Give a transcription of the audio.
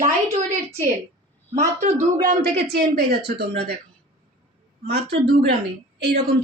Light ওয়েটের chain, মাত্র 2 গ্রাম থেকে চেন পেয়ে যাচ্ছ তোমরা। দেখো, মাত্র 2 গ্রামে এইরকম।